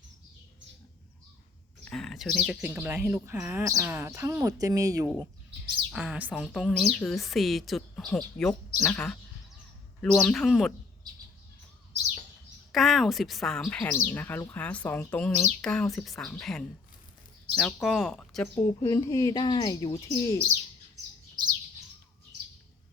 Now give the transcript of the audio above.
ชุดนี้จะคืนกำไรให้ลูกค้าทั้งหมดจะมีอยู่ สองตรงนี้คือ 4.6 ยกนะคะ รวมทั้งหมด 93 แผ่นนะคะ ลูกค้าสองตรงนี้ 93 แผ่น แล้วก็จะปูพื้นที่ได้อยู่ที่